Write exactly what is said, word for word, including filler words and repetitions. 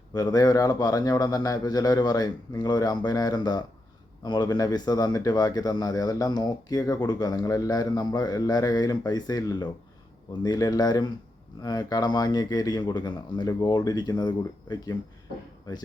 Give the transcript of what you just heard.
വെറുതെ ഒരാൾ പറഞ്ഞ ഉടൻ തന്നെ ഇപ്പോൾ ചിലവർ പറയും നിങ്ങളൊരു അമ്പതിനായിരം താ, നമ്മൾ പിന്നെ വിസ തന്നിട്ട് ബാക്കി തന്നാൽ മതി. അതെല്ലാം നോക്കിയൊക്കെ കൊടുക്കുക. നിങ്ങളെല്ലാവരും നമ്മളെ എല്ലാവരുടെ കയ്യിലും പൈസ ഇല്ലല്ലോ. ഒന്നിലെല്ലാവരും കടം വാങ്ങിയൊക്കെ ആയിരിക്കും കൊടുക്കുന്നത്. ഒന്നിൽ ഗോൾഡ് ഇരിക്കുന്നത് വയ്ക്കും.